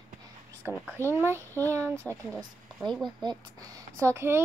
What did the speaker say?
I'm just gonna clean my hands so I can just play with it. So okay.